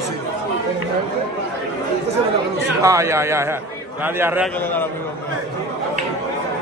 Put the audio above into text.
Ay, ay, ay, ay. La diarrea que le da al amigo mío.